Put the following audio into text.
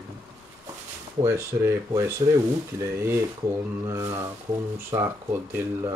Può essere utile e con un sacco del